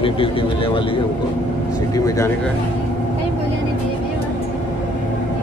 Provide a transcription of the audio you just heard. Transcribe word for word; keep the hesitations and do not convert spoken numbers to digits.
Connectivity मिलने वाली है हमको सिटी में जाने का है।